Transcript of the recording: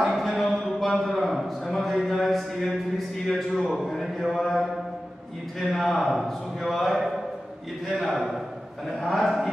ઇથેનોલનું રૂપાંતરણ શેમાં થઈ જાય? CH3CHO, એને કહેવાય ઇથેનાલ. શું કહેવાય? ઇથેનાલ. અને આ જ.